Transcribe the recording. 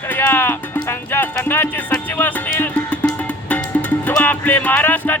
या संघाचे सचिव असतील किंवा आपले महाराष्ट्राचे.